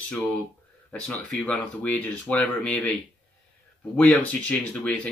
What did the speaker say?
So let's knock a few grand off the wages, whatever it may be. But we obviously changed the way things.